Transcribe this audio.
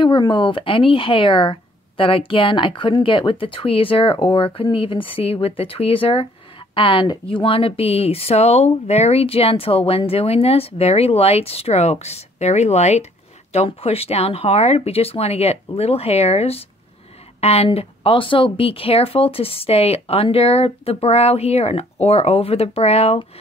Remove any hair that, again, I couldn't get with the tweezer or couldn't even see with the tweezer. And you want to be so very gentle when doing this, very light strokes, very light. Don't push down hard. We just want to get little hairs. And also be careful to stay under the brow here and or over the brow.